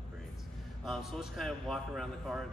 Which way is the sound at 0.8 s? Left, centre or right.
Centre.